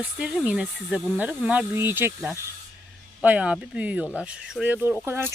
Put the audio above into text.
Gösteririm yine size bunları. Bunlar büyüyecekler. Bayağı bir büyüyorlar. Şuraya doğru o kadar.